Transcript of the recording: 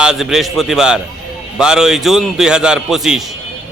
আজ বৃহস্পতিবার 12 জুন 2025।